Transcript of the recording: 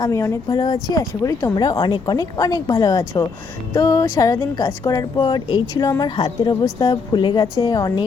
আমি অনেক ভালো আছি, আশা করি তোমরা অনেক অনেক অনেক ভালো আছো। তো সারাদিন কাজ করার পর এই ছিল আমার হাতের অবস্থা, ফুলে গেছে অনেক।